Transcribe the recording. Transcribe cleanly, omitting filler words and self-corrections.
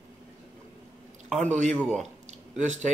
Unbelievable. This